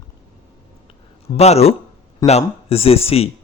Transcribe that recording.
12, নাম জেসি।